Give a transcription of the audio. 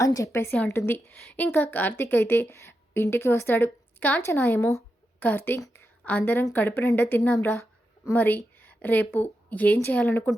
అని చెప్పేసి అంటుంది. ఇంకా కార్తీక్ అయితే ఇంటికి వస్తాడు. కాంచనా ఏమో, కార్తీక్ అందరం కడుపు నిండా తిన్నాంరా, మరి రేపు ఏం చేయాలనుకుంటున్నావు?